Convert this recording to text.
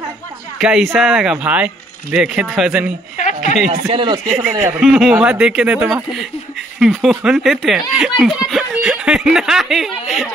कैसा लगा भाई? देखे तो ऐसा नहीं। कैसे ले लो, कैसे ले ले? मुँह देखे नहीं तो बोल लेते हैं। नहीं।